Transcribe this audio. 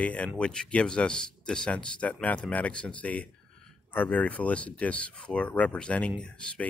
And which gives us the sense that mathematics, since they are very felicitous for representing space.